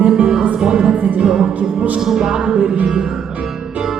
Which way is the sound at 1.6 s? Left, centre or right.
Right.